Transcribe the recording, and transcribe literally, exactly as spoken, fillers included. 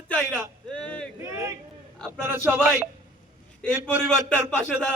চাই না। আপনারা সবাই এই পরিবারটার পাশে দাঁড়ান।